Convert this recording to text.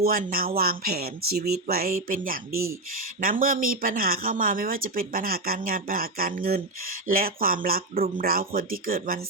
นะวางแผนชีวิตไว้เป็นอย่างดีนะเมื่อมีปัญหาเข้ามาไม่ว่าจะเป็นปัญหาการงานปัญหาการเงิน และความรักรุมเร้าคนที่เกิดวัน